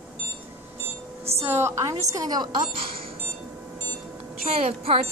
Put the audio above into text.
So I'm just going to go up, try to part